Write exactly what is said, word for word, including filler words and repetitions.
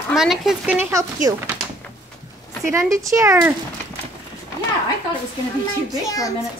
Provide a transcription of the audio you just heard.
Monica's gonna help you. Sit on the chair. Yeah, I thought it was gonna be too big for a minute.